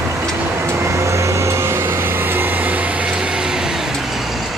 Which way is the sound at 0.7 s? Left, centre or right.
Right.